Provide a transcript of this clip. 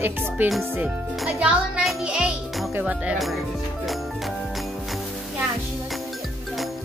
Expensive. $1.98. Okay, whatever. Yeah, she lets me get $3.